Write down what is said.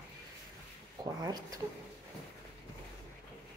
Quarto.